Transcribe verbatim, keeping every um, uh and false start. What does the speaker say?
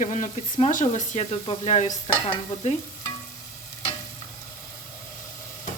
Воно підсмажилось, я додаю стакан води.